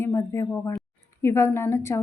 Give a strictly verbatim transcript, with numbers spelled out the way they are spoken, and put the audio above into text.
ಮದುವೆಗೆ ಹೋಗೋಣ. ಇವಾಗ ನಾನು ಚೌ.